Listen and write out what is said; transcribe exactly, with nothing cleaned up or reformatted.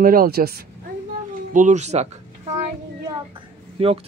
Bunları alacağız. Bulursak. Hayır, yok. Yok.